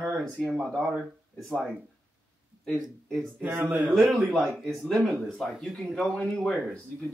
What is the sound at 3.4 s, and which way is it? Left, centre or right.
Speech, right.